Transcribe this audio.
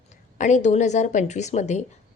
आणि 2025मध्ये.